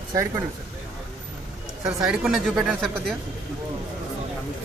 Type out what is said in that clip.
Side కొన్ని sir, sir side కొన్ని చూపెట్టండి సార్ కొద్దిగా.